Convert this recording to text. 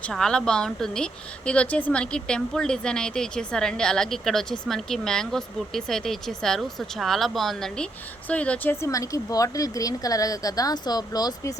చాలా బాగుంటుంది. ఇది వచ్చేసి మనకి టెంపుల్ డిజైన్ అయితే ఇచ్చేసారండి. అలాగే ఇక్కడ వచ్చేసి మనకి మ్యాంగోస్ బుట్టీస్ అయితే ఇచ్చేసారు. సో చాలా బాగుందండి. సో ఇది వచ్చేసి మనకి bottle green colour కదా. So blouse piece.